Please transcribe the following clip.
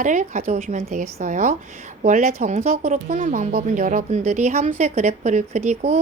가져오시면 되겠어요. 원래 정석으로 푸는 방법은 여러분들이 함수의 그래프를 그리고